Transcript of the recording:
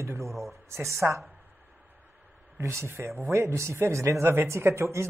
De l'aurore. C'est ça, Lucifer. Vous voyez, Lucifer izy le nazavaintsika teo izy.